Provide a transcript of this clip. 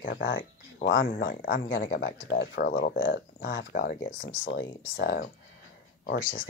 Go back. Well, I'm not, I'm going to go back to bed for a little bit. I've got to get some sleep, so, or it's just